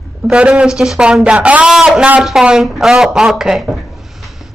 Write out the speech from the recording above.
The building was just falling down. Oh, now it's falling. Oh, okay.